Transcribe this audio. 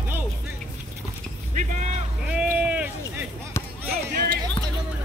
No. Rebound. Hey. Go, Jerry.